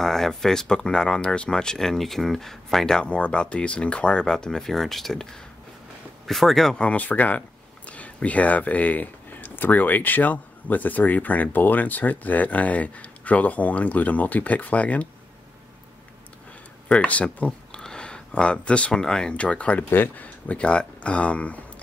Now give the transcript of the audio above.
I have Facebook, I'm not on there as much, and you can find out more about these and inquire about them if you're interested. Before I go, I almost forgot, we have a 308 shell with a 3D printed bullet insert that I drilled a hole in and glued a multi-pick flag in. Very simple. This one I enjoy quite a bit. We got